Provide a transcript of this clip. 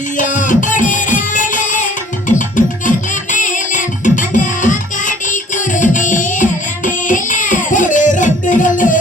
ரெண்டு.